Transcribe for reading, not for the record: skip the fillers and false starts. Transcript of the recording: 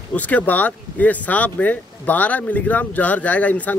उसके बाद ये सांप में 12 मिलीग्राम जहर जाएगा इंसान।